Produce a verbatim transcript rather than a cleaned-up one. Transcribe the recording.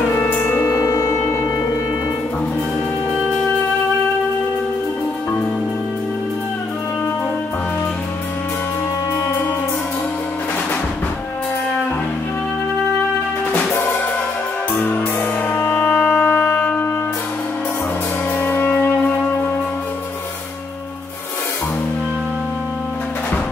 (no speech)